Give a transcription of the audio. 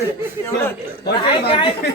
एवढं.